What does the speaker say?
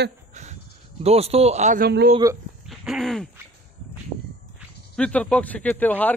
दोस्तों आज हम लोग पितृपक्ष के त्योहार।